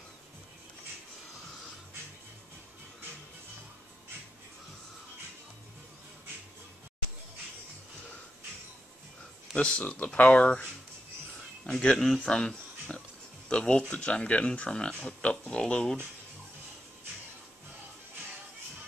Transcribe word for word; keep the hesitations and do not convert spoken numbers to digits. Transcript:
This is the power I'm getting from the voltage I'm getting from it hooked up with the load.